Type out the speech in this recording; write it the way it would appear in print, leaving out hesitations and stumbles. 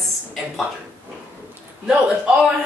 And puncher. No, that's all I